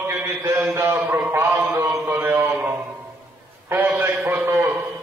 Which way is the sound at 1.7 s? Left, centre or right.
Right.